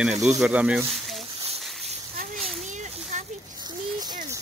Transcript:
Tiene luz, ¿verdad, amigo? Papi, me.